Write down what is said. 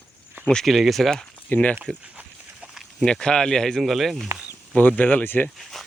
মুশকিল হয়ে গেছে গা। ইনে খালি হাই জঙ্গলে বহুত ভেজাল হয়েছে।